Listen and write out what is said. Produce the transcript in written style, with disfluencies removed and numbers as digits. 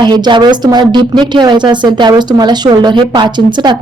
आहे. ज्यावेळेस तुम्हाला डीप नेक ठेवायचं असेल त्यावेळेस तुम्हाला शोल्डर हे 5 इंच टाकायचं.